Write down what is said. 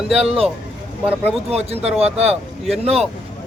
నంద్యాలలో మన ప్రభుత్వం వచ్చిన తర్వాత ఎన్నో